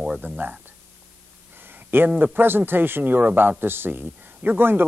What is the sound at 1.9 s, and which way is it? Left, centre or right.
Speech, right.